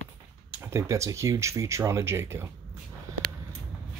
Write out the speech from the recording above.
I think that's a huge feature on a Jayco.